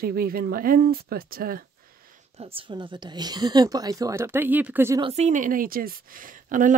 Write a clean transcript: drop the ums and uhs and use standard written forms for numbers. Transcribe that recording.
Weave in my ends, but that's for another day. But I thought I'd update you because you've not seen it in ages, and I